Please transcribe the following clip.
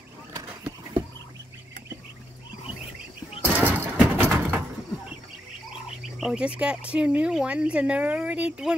Oh, just got two new ones and they're already, one